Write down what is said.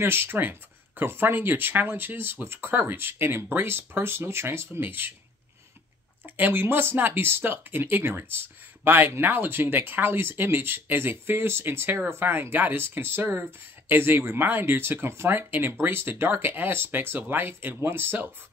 Strength, confronting your challenges with courage and embrace personal transformation. And we must not be stuck in ignorance. By acknowledging that Kali's image as a fierce and terrifying goddess can serve as a reminder to confront and embrace the darker aspects of life and oneself.